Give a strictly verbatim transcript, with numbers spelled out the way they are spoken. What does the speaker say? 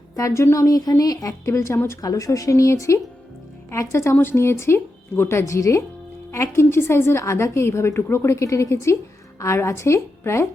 তার জন্য আমি এখানে এক টেবিল চামচ কালো সর্ষে নিয়েছি, এক চা চামচ নিয়েছি গোটা জিরে, এক ইঞ্চি সাইজের আদাকে এইভাবে টুকরো করে কেটে রেখেছি, আর আছে প্রায়।